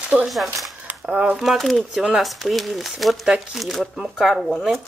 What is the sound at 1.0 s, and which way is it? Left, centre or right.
Speech, right.